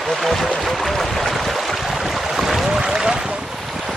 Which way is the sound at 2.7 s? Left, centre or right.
Right.